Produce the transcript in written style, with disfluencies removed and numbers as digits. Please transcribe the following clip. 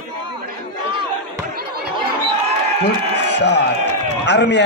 Good shot. அருமையான.